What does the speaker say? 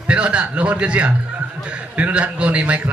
Tinuod na, luhod ka siya. Tinudahan ko ni Mike.